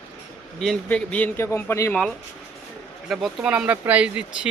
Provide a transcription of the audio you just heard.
বিএনকে কোম্পানির মাল। এটা বর্তমান আমরা প্রাইস দিচ্ছি।